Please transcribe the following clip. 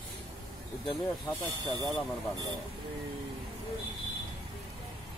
এটা 27টা জাল আমার বান্ধব।